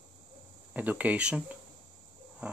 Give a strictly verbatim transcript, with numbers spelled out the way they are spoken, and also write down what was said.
Education.